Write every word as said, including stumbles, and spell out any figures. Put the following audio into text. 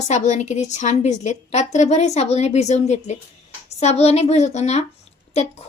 साबुदाणे किती छान भिजलेत. रात्रभर हे साबुदाणे भिजवून घेतलेत. साबुदाणे भिजवताना त्यात.